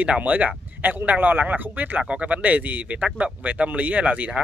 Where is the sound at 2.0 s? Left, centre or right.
Right.